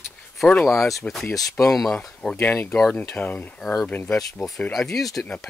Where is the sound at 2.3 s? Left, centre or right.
Left.